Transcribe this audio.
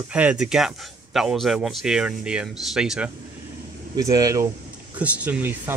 Repaired the gap that was there once here in the stator with a little customly